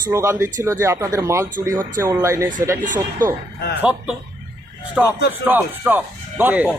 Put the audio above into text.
Slogan দিচ্ছিল যে আপনাদের মাল চুরি হচ্ছে অনলাইনে, সেটা কি সত্য? সত্য। Stop stop stop. কে?